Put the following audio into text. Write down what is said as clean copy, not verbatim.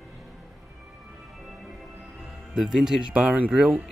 The Vintage Bar and Grill